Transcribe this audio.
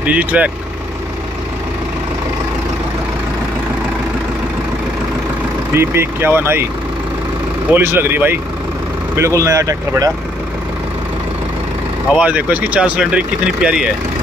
Digitrac PP 51 आई, polish लग रही है भाई, बिल्कुल नया ट्रैक्टर पड़ा। आवाज़ देखो इसकी, 4 सिलेंडर की कितनी प्यारी है।